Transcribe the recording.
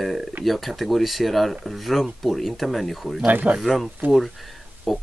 Jag kategoriserar rumpor, inte människor, utan Nej, exakt. Rumpor. Och